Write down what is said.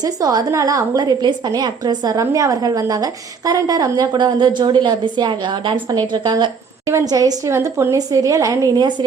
So அதனால அவங்கள replace பண்ணி ஆக்ட்ரஸ் ரம்யா அவர்கள் வந்தாங்க. கரண்டாக ரம்யா கூட வந்து ஜோடியில் பிஸியாக டான்ஸ் பண்ணிட்டு இருக்காங்க. ஈவன் ஜெயஸ்ரீ வந்து பொன்னி சீரியல் அண்ட் இனியா.